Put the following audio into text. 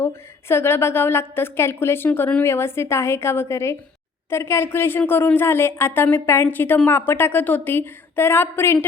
सगळं बघावं लागतं, कॅल्क्युलेशन करून व्यवस्थित आहे का वगैरे. तर कॅल्क्युलेशन करून झाले. आता मी पॅन्टची तर मापं टाकत होती. तर हा प्रिंट.